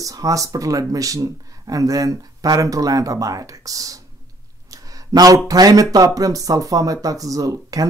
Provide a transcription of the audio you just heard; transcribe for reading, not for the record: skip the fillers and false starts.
Hospital admission and then parenteral antibiotics. Now, trimethoprim sulfamethoxazole can